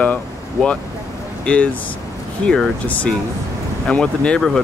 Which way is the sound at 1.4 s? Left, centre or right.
Centre.